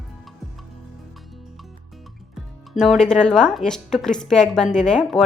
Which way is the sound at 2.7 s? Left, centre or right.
Centre.